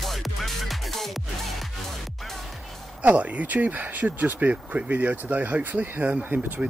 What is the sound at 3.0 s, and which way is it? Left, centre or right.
Speech, right.